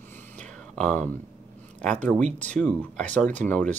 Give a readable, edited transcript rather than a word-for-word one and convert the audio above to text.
After week 2, I started to notice